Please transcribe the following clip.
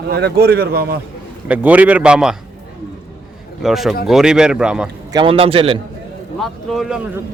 এটা গরিবের বামা। এটা গরিবের বামা। দর্শক, গরিবের ব্রাহ্মা। কেমন দাম চাইলেন? মাত্র হইলো।